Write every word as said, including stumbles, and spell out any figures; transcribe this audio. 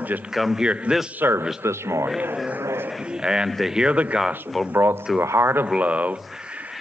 Just come here to this service this morning and to hear the gospel brought through a heart of love.